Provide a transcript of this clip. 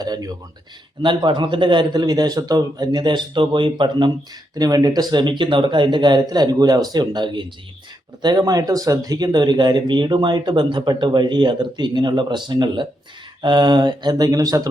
വരാൻ യോഗമുണ്ട്. എന്നാൽ പഠനത്തിന്റെ കാര്യത്തിൽ വിദേശത്തോ അന്യദേശത്തോ പോയി പഠനത്തിന് വേണ്ടിയിട്ട് ശ്രമിക്കുന്നവർക്ക് അതിന്റെ കാര്യത്തിൽ അനുകൂലാവസ്ഥ ഉണ്ടാകുകയും ചെയ്യും. പ്രത്യേകമായിട്ട് ശ്രദ്ധിക്കേണ്ട ഒരു കാര്യം, വീടുമായിട്ട് ബന്ധപ്പെട്ട് വഴി, അതിർത്തി ഇങ്ങനെയുള്ള പ്രശ്നങ്ങളിൽ എന്തെങ്കിലും ശത്രു